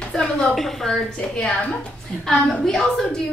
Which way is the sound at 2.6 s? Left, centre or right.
Centre.